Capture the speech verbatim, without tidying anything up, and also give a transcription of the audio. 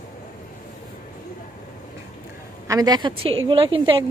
আমি দেখাচ্ছি, এগুলো কিন্তু একদম।